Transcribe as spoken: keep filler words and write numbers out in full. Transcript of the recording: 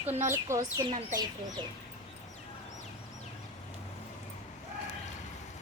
కున్న వాళ్ళకి కోసుకున్నంత ఈ ఫ్రూట్.